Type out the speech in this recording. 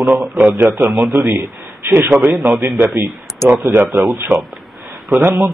পুনঃ রথযাত্রার মধ্য দিয়ে শেষ হবে 9 দিনব্যাপী রথযাত্রা উৎসব। প্রধানমন্ত্রী।